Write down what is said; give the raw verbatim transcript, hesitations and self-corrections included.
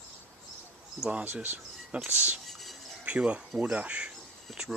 Vases. That's pure wood ash that's